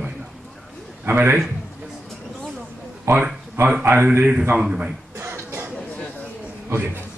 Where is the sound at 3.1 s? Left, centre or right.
Right.